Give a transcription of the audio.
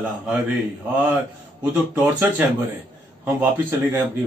अरे यार वो तो टॉर्चर चैम्बर है। हम वापस चले गए अपनी।